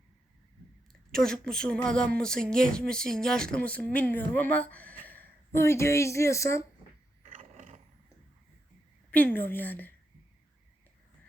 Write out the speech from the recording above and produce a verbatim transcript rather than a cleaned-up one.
Çocuk musun, adam mısın, genç misin, yaşlı mısın bilmiyorum ama bu videoyu izliyorsan bilmiyorum yani.